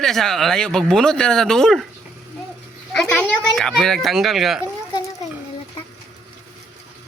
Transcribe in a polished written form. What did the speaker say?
Sa layo pagbunot dara sa duol. Ang kanyo kanyo. Kapoy nagtanggal ka. Kanyo kanyo kay nalata.